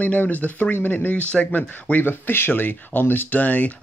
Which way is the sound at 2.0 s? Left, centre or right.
Left.